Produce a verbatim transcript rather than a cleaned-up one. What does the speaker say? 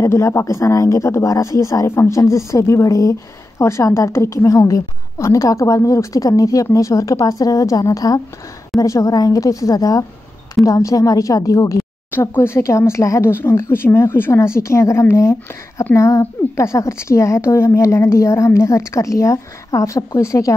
मेरे दूल्हा पाकिस्तान आएंगे तो दोबारा से ये सारे फंक्शन इससे भी बड़े और शानदार तरीके में होंगे। और निकाह के बाद मुझे रुखसती करनी थी, अपने शोहर के पास जाना था। मेरे शोहर आएंगे तो इससे ज़्यादा धूमधाम से हमारी शादी होगी। सबको इससे क्या मसला है? दूसरों की खुशी में खुश होना सीखें। अगर हमने अपना पैसा खर्च किया है तो हमें अल्लाह ने दिया और हमने खर्च कर लिया। आप सबको इससे क्या।